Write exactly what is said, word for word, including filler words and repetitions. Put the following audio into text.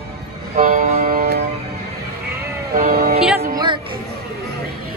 He doesn't work.